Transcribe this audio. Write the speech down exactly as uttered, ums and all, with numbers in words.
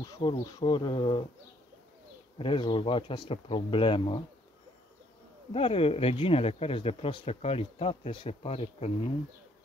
Ușor, ușor rezolva această problemă, dar reginele care sunt de proastă calitate se pare că nu.